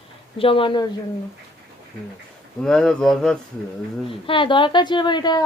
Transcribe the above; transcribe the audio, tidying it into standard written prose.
জমানোর জন্য। ওনার দরকার ছিল। হ্যাঁ, দরকার ছিল, এবার এটা।